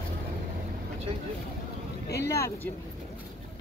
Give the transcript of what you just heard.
Kaça incir? 50 abicim.